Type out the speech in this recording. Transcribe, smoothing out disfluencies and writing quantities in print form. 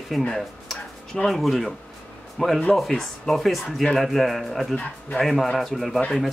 فين شنو غنقولوا لهم، l'office ديال هاد العمارات ولا الباطيمات.